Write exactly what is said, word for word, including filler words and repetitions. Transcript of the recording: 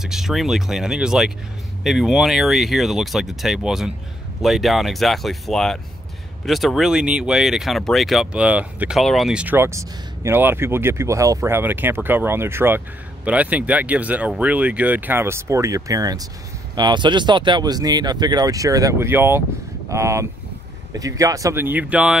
It's extremely clean. I think there's like maybe one area here that looks like the tape wasn't laid down exactly flat. But just a really neat way to kind of break up uh, the color on these trucks. You know, a lot of people give people hell for having a camper cover on their truck, but I think that gives it a really good kind of a sporty appearance. Uh, so I just thought that was neat. I figured I would share that with y'all. Um, if you've got something you've done,